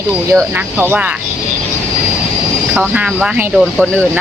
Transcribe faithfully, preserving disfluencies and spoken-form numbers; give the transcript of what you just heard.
ดูเยอะนะ เพราะว่า เขาห้ามว่าให้โดนคนอื่นนะ